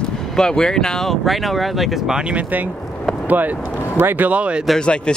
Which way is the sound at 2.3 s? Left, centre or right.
Right.